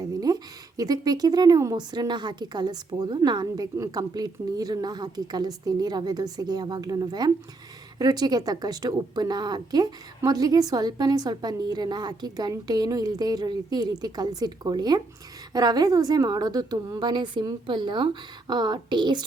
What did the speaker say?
ಇದ್ದೀನಿ. ಇದಕ್ಕೆ ಬೇಕಿದ್ದರೆ ನೀವು ಮೊಸರನ್ನ ಹಾಕಿ ಕಲಿಸ್ಬೋದು. ನಾನು ಕಂಪ್ಲೀಟ್ ನೀರನ್ನು ಹಾಕಿ ಕಲಿಸ್ತೀನಿ ರವೆ ದೋಸೆಗೆ ಯಾವಾಗ್ಲೂ. ರುಚಿಗೆ ತಕ್ಕಷ್ಟು ಉಪ್ಪನ್ನು ಹಾಕಿ ಮೊದಲಿಗೆ ಸ್ವಲ್ಪನೇ ಸ್ವಲ್ಪ ನೀರನ್ನು ಹಾಕಿ ಗಂಟೇನು ಇಲ್ಲದೆ ಇರೋ ರೀತಿ ಈ ರೀತಿ ಕಲಸಿಟ್ಕೊಳ್ಳಿ. ರವೆ ದೋಸೆ ಮಾಡೋದು ತುಂಬಾ ಸಿಂಪಲ್, ಟೇಸ್ಟ್.